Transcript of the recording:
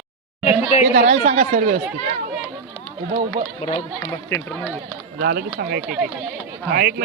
हे धरायला सांगा सर व्यवस्थित. उभं उभं. बरोबर, थांबा, सेंटर झालं की सांगा. एक एक एक. हा, एक.